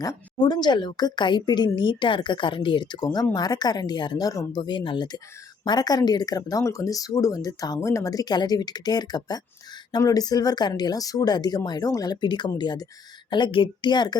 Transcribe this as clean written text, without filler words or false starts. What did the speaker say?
முடிஞ்ச அளவுக்கு கைப்பிடி நீட்டாக இருக்க கரண்டி எடுத்துக்கோங்க. மரக்கரண்டியாக இருந்தால் ரொம்பவே நல்லது. மரக்கரண்டி எடுக்கிறப்ப தான் உங்களுக்கு வந்து சூடு வந்து தாங்கும். இந்த மாதிரி கிளறி விட்டுக்கிட்டே இருக்கப்ப நம்மளுடைய சில்வர் கரண்டியெல்லாம் சூடு அதிகமாகிடும், உங்களால் பிடிக்க முடியாது. நல்லா கெட்டியாக இருக்க.